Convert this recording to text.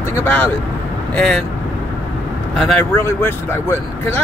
About it. And I really wish that I wouldn't, because I